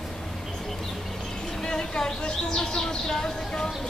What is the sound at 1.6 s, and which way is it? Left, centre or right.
Speech, centre.